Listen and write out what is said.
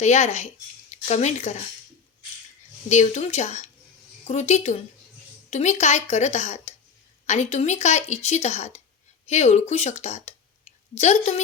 तयार आहे? कमेंट करा. देव तुमच्या कृतीतून तुम्ही काय करत आहात आणि तुम्ही काय इच्छित आहात हे ओळखू शकतात. जर तुम्ही